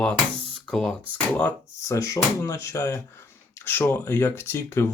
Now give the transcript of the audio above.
Клац, клац, клац. Це що означає? Що як тільки